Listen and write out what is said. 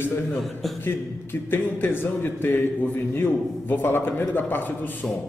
Não, que tem um tesão de ter o vinil. Vou falar primeiro da parte do som.